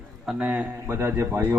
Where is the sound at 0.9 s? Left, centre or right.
Right.